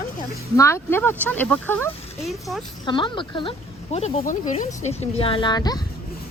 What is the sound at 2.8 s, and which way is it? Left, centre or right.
Speech, centre.